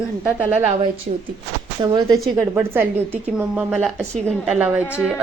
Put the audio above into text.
घंटा त्याला लावायची होती, त्यामुळे त्याची गडबड चालली होती की मम्मा मला अशी घंटा लावायची आहे.